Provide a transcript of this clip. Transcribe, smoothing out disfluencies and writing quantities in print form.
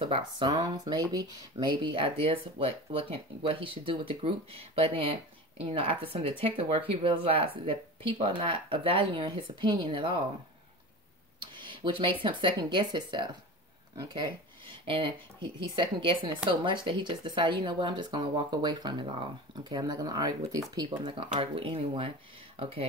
About songs, maybe ideas, what he should do with the group. But then, you know, after some detective work, he realized that people are not valuing his opinion at all, which makes him second guess himself. Okay. And he's second guessing it so much that he just decided, you know what, I'm just going to walk away from it all. Okay. I'm not going to argue with these people. I'm not going to argue with anyone. Okay.